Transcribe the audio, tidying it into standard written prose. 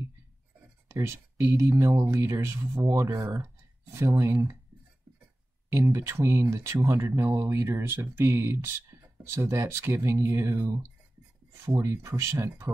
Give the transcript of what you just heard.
There's 80 milliliters of water filling in between the 200 milliliters of beads, so that's giving you 40% per.